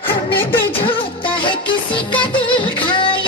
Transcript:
होने दे जो होता है किसी का दिल।